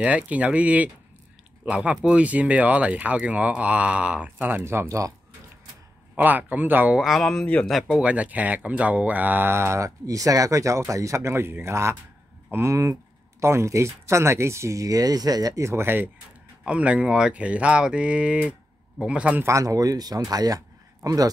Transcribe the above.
嘢，見有呢啲留翻杯墊俾我嚟孝敬我，啊，真係唔錯唔錯。好啦，咁就啱啱呢輪都係煲緊日劇，咁就異世界居酒屋第二輯應該完㗎啦。咁當然真係幾治癒嘅呢套戲。咁另外其他嗰啲冇乜新番好想睇啊，咁就。